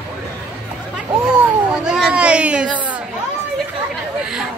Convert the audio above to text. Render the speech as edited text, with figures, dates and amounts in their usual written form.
Oh, nice!